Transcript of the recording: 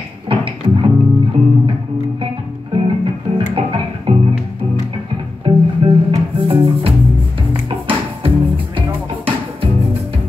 (no speech)